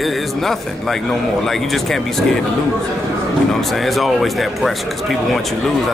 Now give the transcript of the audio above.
It's nothing like no more. Like, you just can't be scared to lose. You know what I'm saying? It's always that pressure because people want you to lose.